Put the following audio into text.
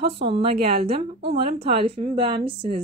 Sonuna geldim. Umarım tarifimi beğenmişsiniz.